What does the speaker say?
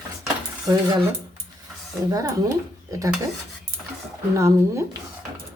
হয়ে গেল। এবার আমি এটাকে নামিয়ে।